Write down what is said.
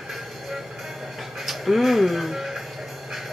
Mmm.